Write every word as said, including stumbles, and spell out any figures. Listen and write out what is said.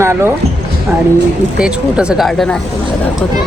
आलो आणि इथे छोटंसं गार्डन आहे, तुम्हाला दाखवतो.